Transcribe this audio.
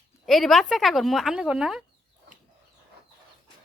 এই বাচ্চা কাকর আপনি কর না।